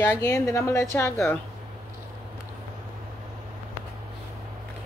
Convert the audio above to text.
Again, then I'm gonna let y'all go.